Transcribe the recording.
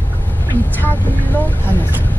이 차 길로 다녔어요.